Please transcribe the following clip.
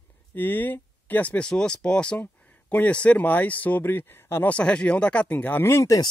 E que as pessoas possam conhecer mais sobre a nossa região da Caatinga. A minha intenção.